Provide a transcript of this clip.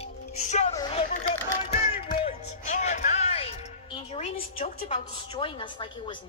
Saturn never got my name right! Or mine! And Uranus joked about destroying us like it was